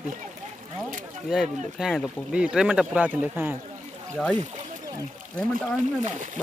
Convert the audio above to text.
VIP ڏيکاريان ٿو پوءِ ٻي 3 منٽ پورا ٿين ڏيکاريان. جائي 3 منٽ آهن نه.